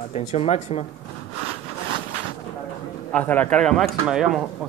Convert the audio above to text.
Tensión máxima, hasta la carga máxima, digamos. O